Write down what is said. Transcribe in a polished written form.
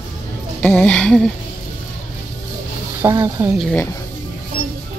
And 500.